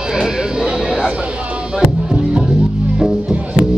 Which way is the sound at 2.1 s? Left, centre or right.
Centre.